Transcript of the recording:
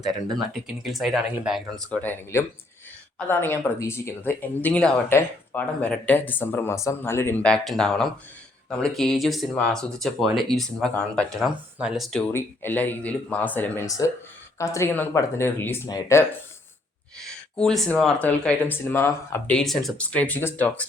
തരുന്നുണ്ട്. Technical side ആണെങ്കിലും background score ആണെങ്കിലും അതാണ് ഞാൻ പ്രതീക്ഷിക്കുന്നത്. എന്തെങ്കിലും ആവട്ടെ, പടം വരട്ടെ. ഡിസംബർ മാസം നല്ലൊരു ഇമ്പാക്റ്റ് ഉണ്ടാവണം. നമ്മൾ KGF cinema ആസ്വദിച്ച പോലെ ഈ സിനിമ കാണാൻ പറ്റണം. നല്ല സ്റ്റോറി, എല്ലാ രീതിയിലും മാസ് എലമെൻറ്റ്സ്. കാത്തിരിക്കുന്ന നമുക്ക് പടത്തിന്റെ റിലീസിനായിട്ട്. കൂടുതൽ cinema വാർത്തകൾക്കായിട്ടും cinema updates and subscribe ചെയ്യുക. സ്റ്റോക്സ്.